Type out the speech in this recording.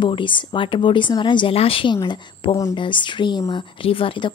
Bodies, water bodies എന്ന് പറഞ്ഞാൽ ജലാശയങ്ങൾ, pond, stream, river, ഇതൊക്കെ.